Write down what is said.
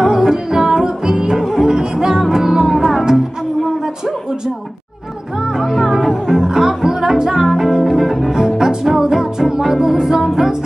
Ordinary them more than anyone that you joke. I'm full of time, but you know that you my bosom.